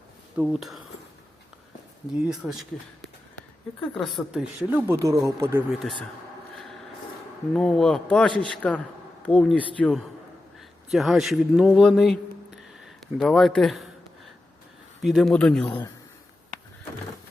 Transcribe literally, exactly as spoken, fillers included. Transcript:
Тут дісочки. Яка красотища, любо дорого подивитися. Нова пачечка, повністю тягач відновлений. Давайте підемо до нього.